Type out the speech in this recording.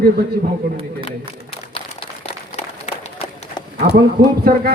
बच्चू भाऊ कडून केलंय. आपण खूप सरकार.